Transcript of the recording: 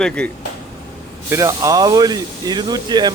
രൂപയ്ക്ക്. പിന്നെ ആവോലി 280.